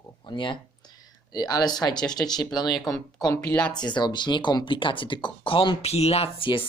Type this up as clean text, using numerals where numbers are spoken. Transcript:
O nie. Ale słuchajcie, jeszcze dzisiaj planuję kompilację zrobić, nie komplikację, tylko kompilację.